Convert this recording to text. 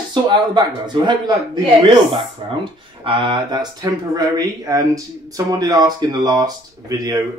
Sort out the background. So we hope you like the real background. That's temporary, and someone did ask in the last video